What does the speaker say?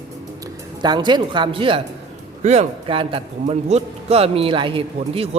ต่างเช่นความเชื่อ เรื่องการตัดผมวันพุธก็มีหลายเหตุผลที่คน